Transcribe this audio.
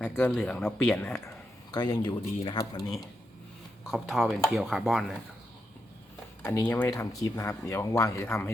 แลกเกอร์เหลืองแล้วเปลี่ยนนะฮะก็ยังอยู่ดีนะครับอันนี้ ครอบท่อเป็น pure carbon นะ อันนี้ยังไม่ได้ทำคลิปนะครับ เดี๋ยวว่างๆเดี๋ยวจะทำให้